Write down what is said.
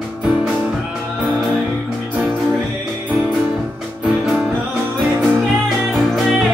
Sky, which is gray, you know it's getting late.